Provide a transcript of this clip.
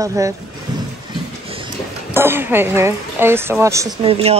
Childhood. Right here. I used to watch this movie all